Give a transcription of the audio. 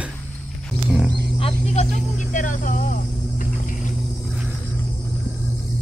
앞뒤가 좁은 깃대라서.